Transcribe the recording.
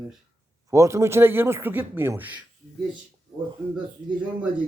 Hortumun içine girmiş su gitmiyormuş. Süzgeç, hortumda süzgeç olmayınca.